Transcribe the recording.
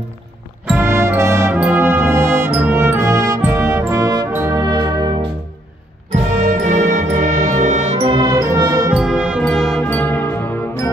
(no speech)